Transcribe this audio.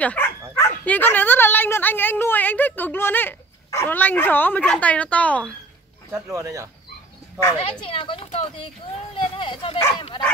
Nhìn con này rất là lanh luôn, anh nuôi anh thích cực luôn ấy. Nó lanh chó mà chân tay nó to. Chất luôn đấy nhở. Thôi anh chị nào có nhu cầu thì cứ liên hệ cho bên em ở.